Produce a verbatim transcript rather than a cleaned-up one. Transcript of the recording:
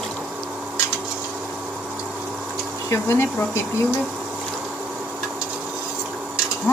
Щоб вони прокипіли.